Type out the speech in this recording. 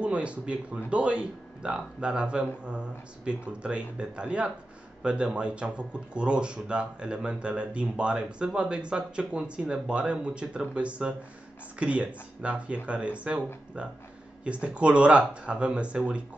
1 e subiectul 2, da, dar avem subiectul 3 detaliat. Vedem aici, am făcut cu roșu, da, elementele din barem. Se vadă exact ce conține baremul, ce trebuie să scrieți. Da? Fiecare eseu, da, este colorat. Avem eseuri.